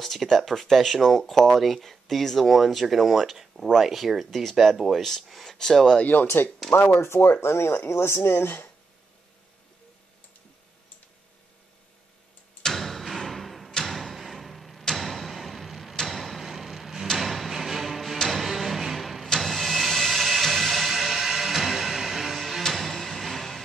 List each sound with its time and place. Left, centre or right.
0.0 s speech: centre
5.6 s speech: centre
6.2 s speech: left
7.0 s speech: left
12.6 s a sound: centre
17.2 s music: centre
18.2 s a sound: centre
19.2 s vehicle: centre
20.9 s music: centre
22.6 s music: centre